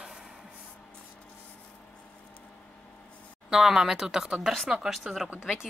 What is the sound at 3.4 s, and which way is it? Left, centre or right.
Speech, centre.